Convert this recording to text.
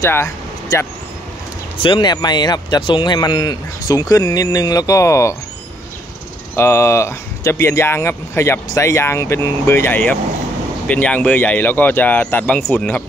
จะจัด เสริมแหนบใหม่ครับจัดทรงให้มันสูงขึ้นนิดนึงแล้วก็ จะเปลี่ยนยางครับขยับไซส์ยางเป็นเบอร์ใหญ่ครับ เป็นยางเบอร์ใหญ่แล้วก็จะตัดบังฝุ่นครับ